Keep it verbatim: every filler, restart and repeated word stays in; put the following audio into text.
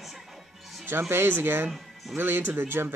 Jump A's again. Really into the jump.